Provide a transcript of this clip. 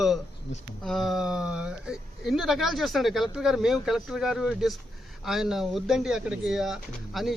ఎన్ని రకాలు చేస్తున్నాడు కలెక్టర్ గారు. మేము కలెక్టర్ గారు ఆయన వద్దండి అక్కడికి అని.